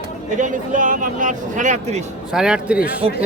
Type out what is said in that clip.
এটা নিয়েছিলাম আপনার 38.5। 38.5।